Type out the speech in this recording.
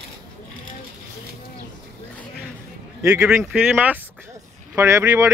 You giving free mask for everybody?